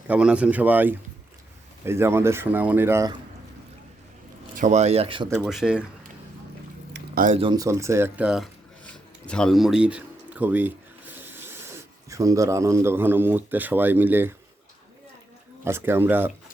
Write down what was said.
কেমন আছেন সবাই? এই যে আমাদের সোনামণিরা সবাই একসাথে বসে আয়োজন চলছে একটা ঝালমুড়ির, খুবই সুন্দর আনন্দ ঘন মুহূর্তে সবাই মিলে আজকে আমরা।